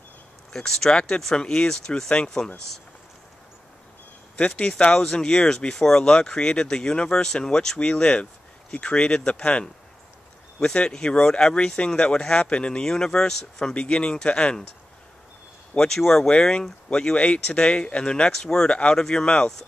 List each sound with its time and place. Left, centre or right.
0.5 s speech: centre
4.4 s speech: left
10.6 s speech: centre
16.0 s speech: centre